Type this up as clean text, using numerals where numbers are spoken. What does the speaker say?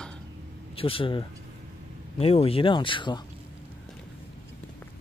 就是没有一辆车。